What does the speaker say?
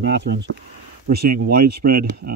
Bathrooms. We're seeing widespread